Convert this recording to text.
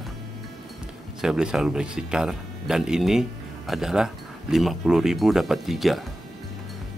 Saya beli selalu Black Cigar, dan ini adalah 50.000 dapat 3.